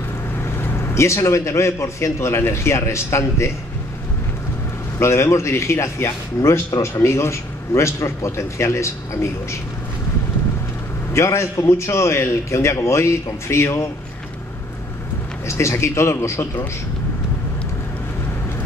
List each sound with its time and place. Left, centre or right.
0.4 s a man's voice: left
4.9 s a man's voice: left
11.1 s a man's voice: left
15.4 s a man's voice: left